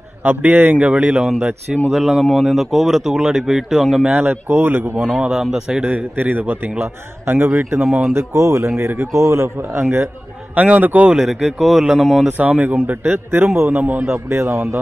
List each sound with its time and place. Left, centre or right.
0.2 s speech: right
1.9 s speech: centre
4.1 s a man's voice: right
4.9 s speech: centre
5.9 s a man's voice: right
10.5 s speech: right
11.1 s speech: centre
12.3 s a man's voice: right
14.1 s a man's voice: right